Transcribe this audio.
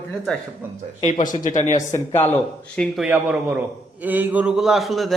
450। এই পাশে যেটা নিয়ে আসছেন কালো, শিং তো ইয়া বড় বড়। এই গরুগুলো আসলে।